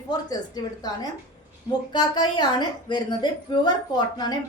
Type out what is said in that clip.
4 chest വിടുത്താണ്. മുക്കാക്കൈ ആണ് വരുന്നത്. Pure cotton ആണ്.